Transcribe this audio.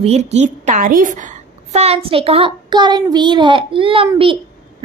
की तारीफ। फैंस ने कहा करणवीर है लंबी।